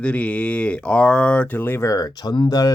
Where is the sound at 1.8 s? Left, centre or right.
Left.